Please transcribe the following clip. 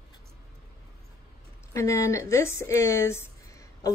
And then this is a